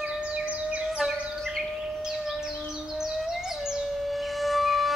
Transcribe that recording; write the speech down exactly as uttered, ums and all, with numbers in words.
(no speech)